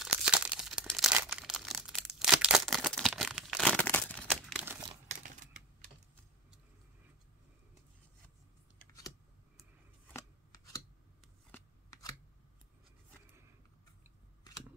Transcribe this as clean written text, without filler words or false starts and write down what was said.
(no speech)